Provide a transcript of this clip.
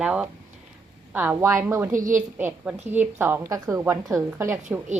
แล้ว ไหว้เมื่อวันที่21วันที่22ก็คือวันถือเขาเรียกชิว